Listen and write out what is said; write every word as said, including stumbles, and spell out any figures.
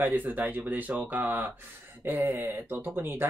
です。大丈夫でしょうか？えーと、特に。